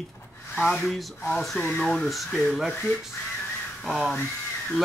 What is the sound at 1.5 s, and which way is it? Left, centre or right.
Speech, left.